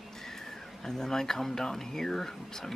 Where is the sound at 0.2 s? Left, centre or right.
Centre.